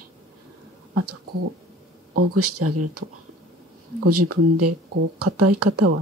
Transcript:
あとこう、ほぐしてあげると、ご自分でこう硬い方は。